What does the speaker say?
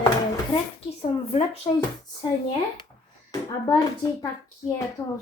Kredki są w lepszej cenie, a bardziej takie to.